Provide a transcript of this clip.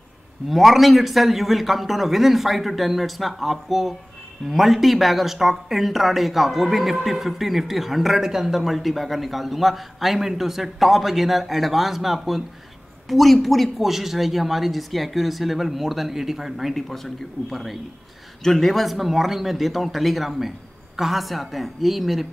Morning itself you will come to know within 5 to 10 minutes में आपको multi bagger stock intraday का, वो भी निफ्टी 50 निफ्टी 100 के अंदर मल्टी बैगर निकाल दूंगा। I mean to say top gainer advance में आपको पूरी पूरी कोशिश रहेगी हमारी, जिसकी accuracy level more than 85-90% के ऊपर रहेगी। जो लेवल्स मैं मॉर्निंग में देता हूँ टेलीग्राम में, कहाँ से आते हैं, यही मेरे।